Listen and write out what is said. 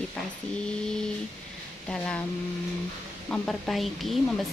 Partisipasi dalam memperbaiki,